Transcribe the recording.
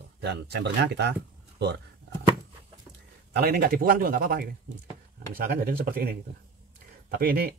Dan chambernya kita bor. Kalau ini nggak dibuang juga nggak apa-apa gitu. Nah, misalkan jadi seperti ini gitu. Tapi ini.